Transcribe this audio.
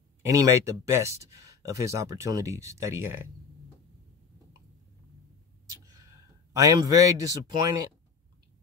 And he made the best of his opportunities that he had. I am very disappointed.